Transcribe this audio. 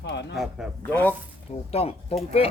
ครับ ครับ ยก ถูกต้อง ตรงเป๊ะ